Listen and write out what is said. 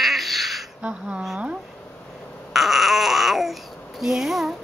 Uh-huh. Yeah.